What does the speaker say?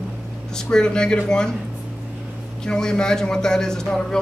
The square root of negative 1. You can only imagine what that is. It's not a real